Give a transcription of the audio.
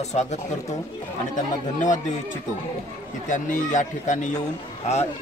स्वागत करतो आणि त्यांना धन्यवाद देऊ इच्छितो की त्यांनी या ठिकाणी येऊन हा.